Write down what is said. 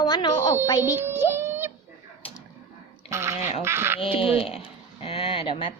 ว่าน้องออกไปดิ โอเค เดี๋ยวมา